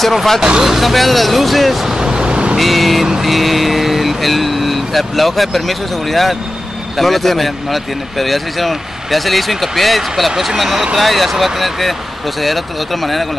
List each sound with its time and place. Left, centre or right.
0.0 s speech: centre
1.9 s vehicle: right
2.5 s speech: centre